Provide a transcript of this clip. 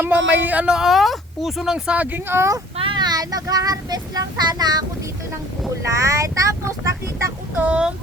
May ano oh, puso ng saging oh. Mahal, nag-harvest lang sana ako dito ng gulay. Tapos nakita ko tong